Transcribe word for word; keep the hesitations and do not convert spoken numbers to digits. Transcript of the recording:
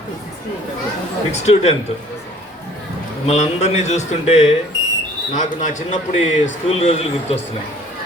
Six to tenth. మిమ్మల్ని అందరినీ చూస్తుంటే నాకు నా చిన్నప్పుడు స్కూల్ రోజులు గుర్తొస్తున్నాయి.